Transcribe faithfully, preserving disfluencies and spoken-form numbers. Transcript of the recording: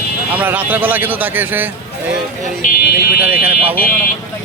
আমরা রাত্রেবেলা কিন্তু তাকে এসে এ- এই মিল্ক ভিটার এখানে পাবো।